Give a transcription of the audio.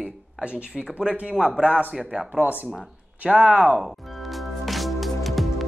A gente fica por aqui, um abraço e até a próxima. Tchau!